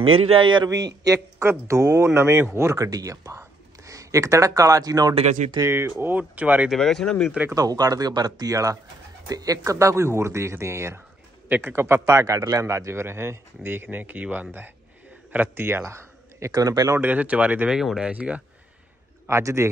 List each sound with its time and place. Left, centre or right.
0.4 s speech: right
0.7 s speech: right
1.4 s speech: right
5.6 s speech: right
6.7 s speech: centre
7.5 s speech: right
11.4 s a man's voice: right
11.7 s speech: right
16.9 s speech: right
17.7 s speech: centre
19.2 s speech: right